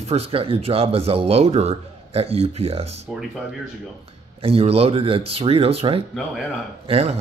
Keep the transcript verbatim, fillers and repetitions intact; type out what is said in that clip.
First got your job as a loader at U P S. forty-five years ago. And you were loaded at Cerritos, right? No, Anaheim. Anaheim.